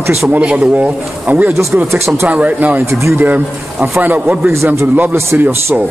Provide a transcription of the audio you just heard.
Countries from all over the world, and we are just going to take some time right now and interview them and find out what brings them to the lovely city of Seoul.